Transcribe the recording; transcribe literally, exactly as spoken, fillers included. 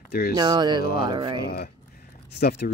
No, There's a lot there's a lot of writing. of uh, stuff to